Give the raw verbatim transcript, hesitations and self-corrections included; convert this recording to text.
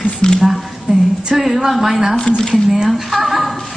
좋겠습니다. 네, 저희 음악 많이 나왔으면 좋겠네요.